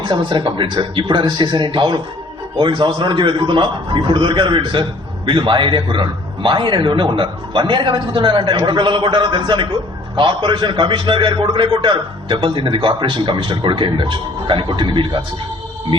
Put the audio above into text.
సంవత్సరం complete sir, ఇప్పుడు arrest చేశారేంటి? అవును, పోయిన సంవత్సరం నుంచి వెతుకుతున్నాం, ఇప్పుడు దొరికారు వీళ్ళు. సార్, వీళ్ళు మా ఏరియా కుర్రాళ్ళు, మా ఏరియాలోనే ఉన్నారు. 1 ఇయర్ గా వెతుకుతున్నారంటే. ఎవరు పిల్లలు కొట్టారో తెలుసా నీకు? కార్పొరేషన్ కమిషనర్ గారి కొడుకునే కొట్టారు. దెబ్బలు తిన్నది కార్పొరేషన్ కమిషనర్ కొడుకే ఉండొచ్చు, కానీ కొట్టింది వీళ్ళు కాదు సార్.